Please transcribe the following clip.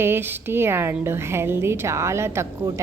Tasty and healthy, చాలా తక్కువ.